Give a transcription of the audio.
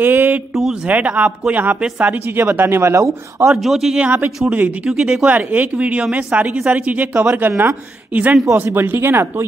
A to Z आपको यहाँ पे सारी चीजें बताने वाला हूँ और जो चीजें यहाँ पे छूट गई थी, क्योंकि देखो यार एक वीडियो में सारी की सारी चीजें कवर करना इजंट पॉसिबल, ठीक है ना। तो।